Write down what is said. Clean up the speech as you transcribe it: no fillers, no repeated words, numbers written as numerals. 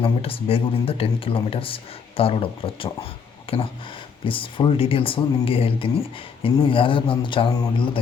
Kilometres, ಬೇಗೂರಿಂದ 10 kilometres tar road approach, ಓಕೆನಾ? Please, full details ನಿಮಗೆ ಹೇಳ್ತೀನಿ. ಇನ್ನೂ ಯಾರ್ಯಾರು ನನ್ನ ಚಾನಲ್ ನೋಡಿಲ್ಲ.